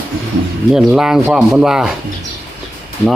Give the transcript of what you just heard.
เน้นล่างความเพิ่นว่า